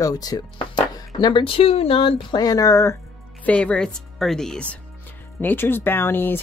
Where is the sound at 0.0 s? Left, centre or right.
Left.